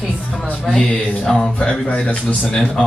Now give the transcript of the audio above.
Come up, right? Yeah, for everybody that's listening,